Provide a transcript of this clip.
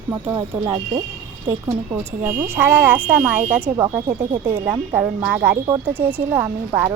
মতো হয়তো লাগবে, তো এক্ষুনি পৌঁছে যাব। সারা রাস্তা মায়ের কাছে বকা খেতে খেতে এলাম, কারণ মা গাড়ি করতে চেয়েছিল, আমি বারণ।